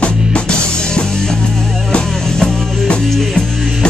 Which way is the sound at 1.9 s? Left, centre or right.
Left.